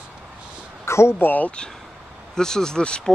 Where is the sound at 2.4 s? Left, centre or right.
Centre.